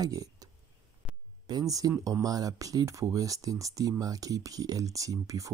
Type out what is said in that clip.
Target. Benson Omala played for Western Stima KPL team before.